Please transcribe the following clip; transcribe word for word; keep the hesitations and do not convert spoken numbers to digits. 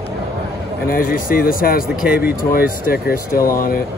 And as you see, this has the K B Toys sticker still on it.